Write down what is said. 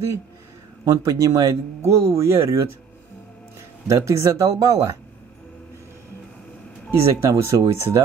Он поднимает голову и орет. Да ты задолбала! Из окна высовывается, да?